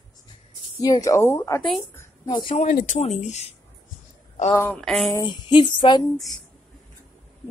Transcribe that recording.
years old, I think. No, somewhere in the 20s. And he threatens.